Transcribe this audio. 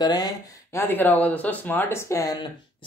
करें। यहाँ दिख रहा होगा दोस्तों स्मार्ट स्कैन।